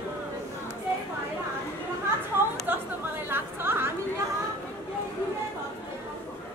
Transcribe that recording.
त्यही भएर हामी यहाँ छौँ जस्तो मलाई लाग्छ। हामी यहाँ।